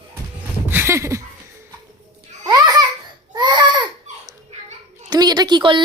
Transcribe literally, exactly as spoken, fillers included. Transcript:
তুমি এটা কি করলে?